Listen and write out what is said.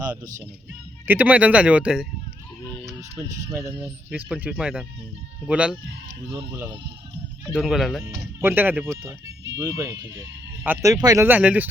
हा, दुसऱ्यामध्ये. किती मैदान झाले होते? 20-25 मैदान झाले. 20-25 मैदान. गुलाल? दोन गुलाबाची. दोन गुलाल आहे. कोणत्या खांदे पोहतो? दोन्ही पण खेळते. आता फायनल झालेलं दिसतो.